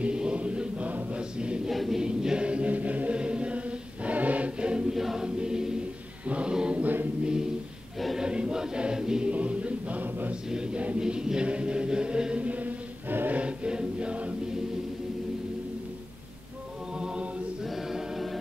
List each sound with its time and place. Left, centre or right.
0.0 s chant: centre
1.7 s choir: centre
2.0 s choir: centre
4.6 s choir: centre
4.9 s choir: centre
6.2 s mantra: right
6.8 s a capella: right
8.2 s choir: centre
9.3 s music: right
10.5 s music: centre
11.0 s chant: centre; by 13.4 s right
13.4 s choir: centre
17.0 s a capella: centre
17.6 s choir: centre